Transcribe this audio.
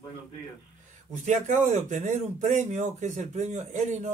Buenos días. Usted acaba de obtener un premio que es el premio Eleanor.